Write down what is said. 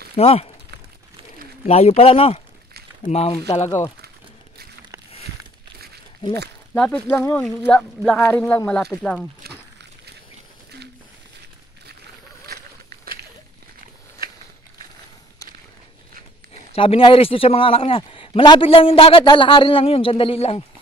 No? Layo pala, no? Mama talaga, oh. Ano, lapit lang yun. Lakarin lang, malapit lang. Sabi ni Iris dito sa mga anak niya, malapit lang yung dagat, lalakarin lang yun, sandali lang.